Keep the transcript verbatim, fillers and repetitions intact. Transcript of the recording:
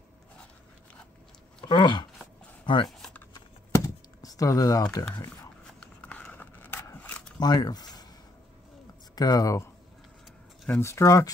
Ugh. All right. Let's throw that out there right now. My, let's go. Instructions.